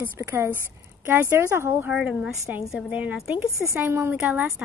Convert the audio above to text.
Is because, guys, there's a whole herd of Mustangs over there, and I think it's the same one we got last time.